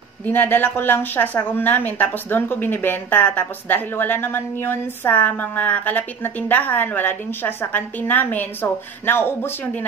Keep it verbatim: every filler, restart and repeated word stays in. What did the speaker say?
Dinadala ko lang siya sa room namin, tapos doon ko binibenta. Tapos dahil wala naman yun sa mga kalapit na tindahan, wala din siya sa kantin namin, so nauubos yung dinadala.